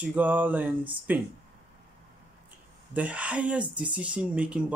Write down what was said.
Portugal and Spain. The highest decision-making.